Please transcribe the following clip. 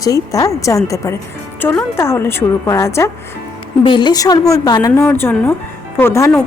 তা জানতে পারে। চলুন তাহলে শুরু করা যাক। বেলের শরবত বানানোর জন্য প্রধান।